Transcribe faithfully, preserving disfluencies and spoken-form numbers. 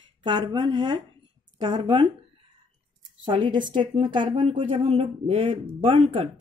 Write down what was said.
Carbon है, carbon solid state में carbon को जब हम लोग बर्न करते।